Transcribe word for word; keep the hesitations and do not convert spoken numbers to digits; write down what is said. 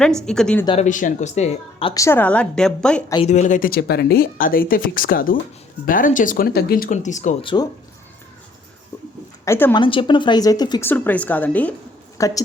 Friends, ఇక దీని ధర విషయానికి వస్తే అక్షరాల డెబ్బై ఐదు వేలుగా అయితే చెప్పారండి. అదైతే ఫిక్స్ కాదు, బేరం చేసుకొని తగ్గించుకొని తీసుకోవచ్చు. అయితే మనం చెప్పిన ప్రైస్ అయితే ఫిక్స్డ్ ప్రైస్ కాదండి, ఖచ్చితంగా.